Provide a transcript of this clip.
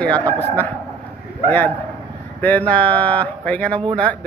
Tapos na. Ayan. Then, pahinga na muna.